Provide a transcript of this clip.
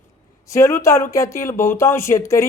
सेलू तालुक्यातील बहुतांश शेतकरी.